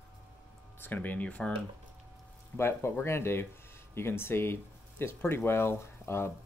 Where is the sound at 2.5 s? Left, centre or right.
Left.